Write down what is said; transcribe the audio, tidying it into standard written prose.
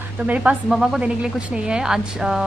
तो मेरे पास मम्मा को देने के लिए कुछ नहीं है आज।